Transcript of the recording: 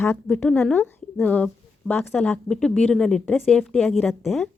ಹಾಕಿಬಿಟ್ಟು ನಾನು ಬಾಕ್ಸಲ್ಲಿ ಹಾಕಿಬಿಟ್ಟು ಬೀರಿನಲ್ಲಿಟ್ಟರೆ ಸೇಫ್ಟಿಯಾಗಿರುತ್ತೆ.